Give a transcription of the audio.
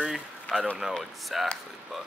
I don't know exactly, but.